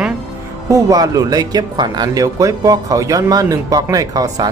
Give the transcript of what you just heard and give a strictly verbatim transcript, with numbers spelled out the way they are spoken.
ผู้ว่าหลุดเลยเก็บขวัญอันเหลียวก้อยปอกเขาย้อนมาหนึ่งปอกในข่าวสาร